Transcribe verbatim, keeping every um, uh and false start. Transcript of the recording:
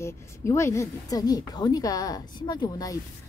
이 아이는 잎장이 변이가 심하게 온 아이.